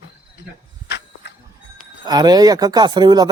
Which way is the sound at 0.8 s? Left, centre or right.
Left.